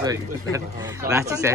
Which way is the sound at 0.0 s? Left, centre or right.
Centre.